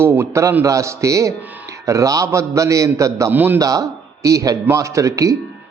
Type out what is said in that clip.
ఉత్తరం రాస్తే రావద్దనేంత దమ్ముందా ఈ హెడ్ మాస్టర్కి?